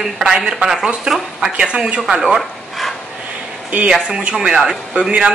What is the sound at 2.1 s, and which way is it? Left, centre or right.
Speech, centre.